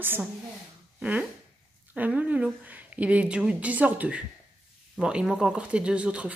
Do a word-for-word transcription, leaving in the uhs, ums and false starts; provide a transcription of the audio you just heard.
Hum ah, mon loulou. Il est dix heures deux. Bon, il manque encore tes deux autres.